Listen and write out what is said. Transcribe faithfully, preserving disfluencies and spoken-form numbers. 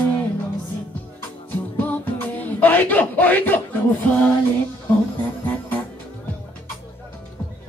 Oh, go, oh, go. Now we're falling. Oh, na, na, na.